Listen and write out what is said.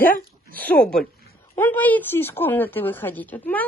Да, Соболь? Он боится из комнаты выходить. Вот.